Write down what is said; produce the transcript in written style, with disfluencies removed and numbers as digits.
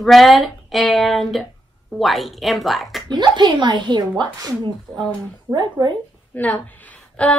Red and white and black. You're not painting my hair what? Red, right? No.